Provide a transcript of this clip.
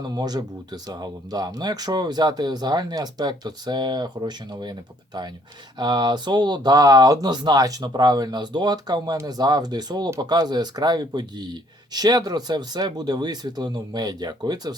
Може бути загалом, да. Ну, якщо взяти загальний аспект, то це хороші новини по питанню. Соло, да, однозначно правильна здогадка у мене завжди. Соло показує яскраві події. Щедро це все буде висвітлено в медіа, коли це